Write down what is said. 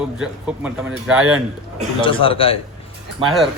खूप मोठा म्हणजे जायंट. तुमच्यासारखा आहे. माझ्यासारखा.